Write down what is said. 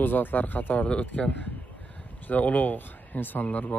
Zotlar qatorida o'tgan juda ulug' insonlar bor.